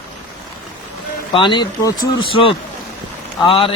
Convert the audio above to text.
পানির প্রচুর স্রোত। আর।